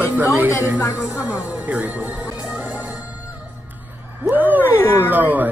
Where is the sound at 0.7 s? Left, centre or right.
Left.